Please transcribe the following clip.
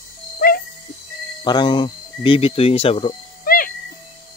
Parang bibi to yung isa, bro.